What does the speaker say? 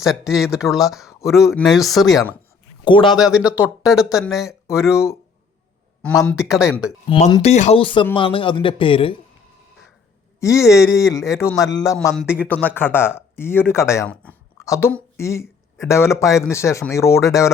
Set ചെയ്തിട്ടുള്ള ഒരു നഴ്സറിയാണ്. കൂടാതെ അതിന്റെ തൊട്ടടുത്ത് തന്നെ ഒരു മന്തിക്കടയുണ്ട്. മന്തി ഹൗസ് എന്നാണ് അതിന്റെ പേര്. ഈ ഏരിയയിൽ ഏറ്റവും നല്ല മന്തി കിട്ടുന്ന കട ഈ ഒരു കടയാണ്. അതും ഈ ഡെവലപ്പായതിന് ശേഷം, ഈ റോഡ്.